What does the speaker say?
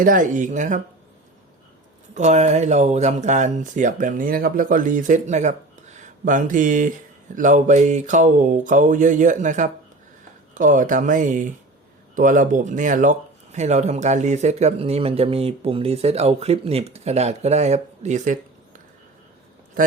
ได้อีกนะครับ ก็ให้เราทำการเสียบแบบนี้นะครับ แล้วก็รีเซ็ตนะครับ บางทีเราไปเข้าเขาเยอะๆนะครับ ก็ทำให้ตัวระบบเนี่ยล็อกให้เราทำการรีเซ็ตครับนี่มันจะมีปุ่มรีเซ็ตเอาคลิปหนีบกระดาษก็ได้ครับรีเซ็ต